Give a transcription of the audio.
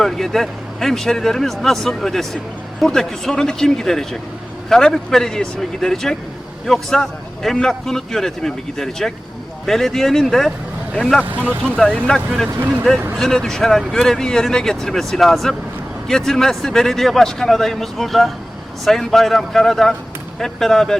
Bölgede hemşerilerimiz nasıl ödesin? Buradaki sorunu kim giderecek? Karabük Belediyesi mi giderecek yoksa Emlak Konut Yönetimi mi giderecek? Belediyenin de Emlak Konut'un da emlak yönetiminin de üzerine düşen görevi yerine getirmesi lazım. Getirmezse belediye başkan adayımız burada. Sayın Bayram Karadağ, hep beraber.